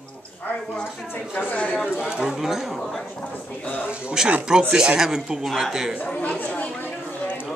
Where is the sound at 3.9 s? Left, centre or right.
Right.